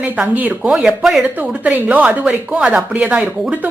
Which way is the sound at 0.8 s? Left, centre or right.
Centre.